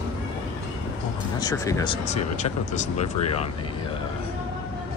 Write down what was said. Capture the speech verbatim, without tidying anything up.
Well, I'm not sure if you guys can see it, but check out this livery on the uh,